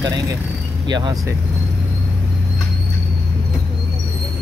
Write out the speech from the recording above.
करेंगे यहाँ से।